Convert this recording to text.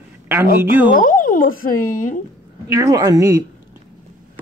I need you. Clone machine? I need.